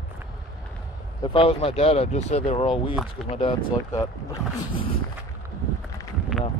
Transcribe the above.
If I was my dad, I'd just say they were all weeds, because my dad's like that. You know.